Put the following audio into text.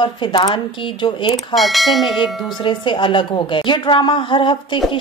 और फिदान की, जो एक हादसे में एक दूसरे से अलग हो गए। ये ड्रामा हर हफ्ते की